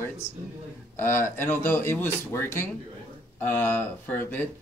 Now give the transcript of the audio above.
And although it was working for a bit,